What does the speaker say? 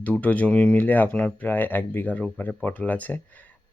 দুটো জমি মিলে আপনার প্রায় 1 বিঘার উপরে পটল আছে।